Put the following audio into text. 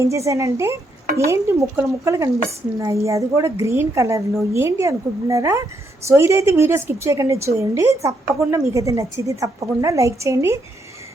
ఏం చేశానంటే, ఏంటి ముక్కలు ముక్కలు కనిపిస్తున్నాయి, అది కూడా గ్రీన్ కలర్లో ఏంటి అనుకుంటున్నారా? సో ఇదైతే వీడియో స్కిప్ చేయకుండా చూడండి, తప్పకుండా మీకైతే నచ్చింది, తప్పకుండా లైక్ చేయండి.